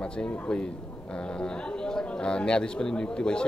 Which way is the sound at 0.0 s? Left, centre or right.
Left.